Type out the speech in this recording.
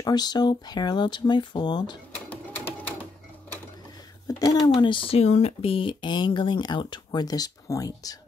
Or so parallel to my fold. But then I want to soon be angling out toward this point.